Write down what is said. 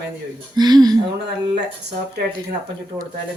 എന്ന് ചോദിക്കും. അതുകൊണ്ട് നല്ല സോഫ്റ്റ് ആയിട്ടിരിക്കുന്ന അപ്പം ചുട്ട് കൊടുത്താലേ.